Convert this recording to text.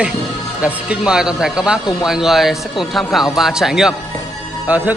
Đẹp kính mời toàn thể các bác cùng mọi người sẽ cùng tham khảo và trải nghiệm. Thưa.